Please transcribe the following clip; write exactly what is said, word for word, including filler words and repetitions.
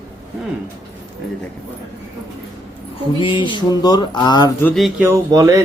হুম, এই যে দেখেন, খুবই সুন্দর। আর যদি কেউ বলে।